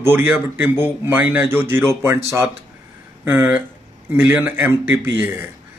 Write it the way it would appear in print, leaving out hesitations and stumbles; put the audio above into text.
बोरिया टिम्बू माइन है जो 0.7 मिलियन MTPA है।